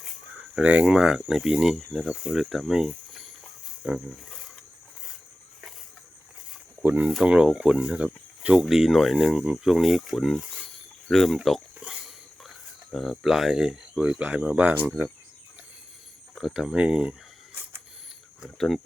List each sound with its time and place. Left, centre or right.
0.6 s speech: right
0.9 s speech: centre
1.2 s speech: centre
2.1 s speech: centre
4.3 s a sound: centre
7.2 s speech: centre
8.7 s speech: centre
11.4 s a sound: centre
13.2 s speech: centre
13.9 s speech: right
16.4 s speech: centre
16.7 s speech: centre
18.5 s speech: centre